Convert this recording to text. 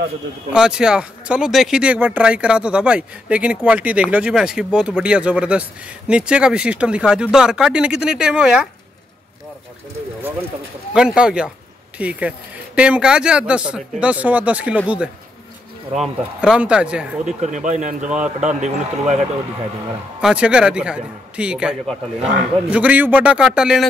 अच्छा चलो देखी थी एक बार ट्राई करा तो था भाई, लेकिन क्वालिटी देख लो जी भैंस की, बहुत बढ़िया जबरदस्त। नीचे का भी सिस्टम दिखा दी। उधार काटी ने कितनी टाइम होया? घंटा हो गया, ठीक है। टाइम का जा 10, 1.25 किलो दूध है। आराम था। आराम था। वो दिक्कत नहीं भाई, नैन जमा कढ़ान दे उन्हें तुलवाएगा तो दिखा देंगे। अच्छा घर दिखा दे, ठीक है। काटा लेना। जुगरी यू बड़ा काटा लेना।